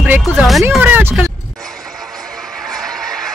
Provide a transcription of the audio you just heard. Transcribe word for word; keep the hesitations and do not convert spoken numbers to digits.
Break कुछ ज्यादा नहीं हो रहा है आजकल?